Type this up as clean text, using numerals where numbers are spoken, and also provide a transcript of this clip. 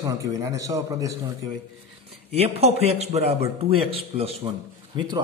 ગણ કહેવાય, આને સહપ્રદેશ ગણ કહેવાય. F of x બરાબર 2x plus 1. મિત્રો.